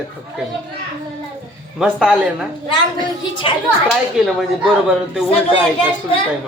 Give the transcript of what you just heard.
फक्त मी. मस्त आले ना? रांगोळी ही छान. ट्राय केलं म्हणजे बरोबर ते उलट आहे का सुलट आहे.